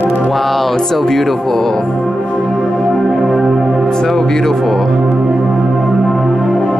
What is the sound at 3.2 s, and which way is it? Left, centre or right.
Music, centre.